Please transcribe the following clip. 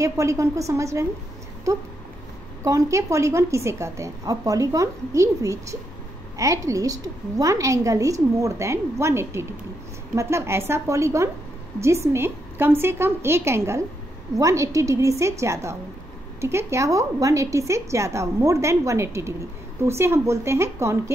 Polygon को समझ रहे हैं। तो कॉनकेव पॉलीगॉन किसे कहते हैं? और polygon in which at least one angle is more than 180 degree, मतलब ऐसा पॉलीगॉन जिसमें कम से कम एक एंगल 180 डिग्री से ज़्यादा हो, ठीक है, क्या हो, 180 से ज़्यादा हो, more than 180 degree, तो उसे हम बोलते हैं कॉनकेव।